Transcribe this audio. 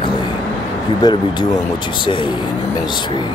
You better be doing what you say in your ministry.